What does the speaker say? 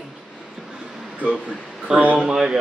Go for Oh my